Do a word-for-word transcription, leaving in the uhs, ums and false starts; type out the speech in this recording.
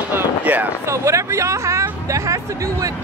Yeah. So whatever y'all have that has to do with